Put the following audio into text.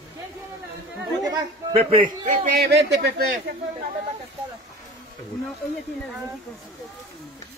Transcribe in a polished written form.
¿Cómo te vas? Pepe. Pepe, vente, Pepe. No, ella tiene de México.